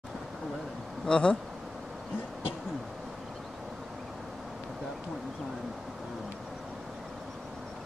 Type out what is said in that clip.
Let him. Uh-huh. At that point in time,